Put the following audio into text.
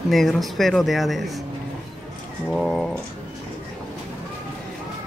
Negro Sphero de Hades. Wow.